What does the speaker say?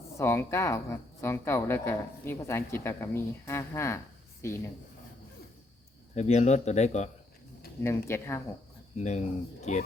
29ครับ29แล้วก็มีภาษาอังกฤษแล้วก็มี5541 ทะเบียนรถตัวใดก็ 1756ครับ 17